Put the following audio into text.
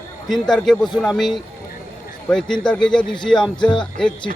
3 तारखेपासून आम्ही 3 तारखेच्या दिवशी आमचं एक.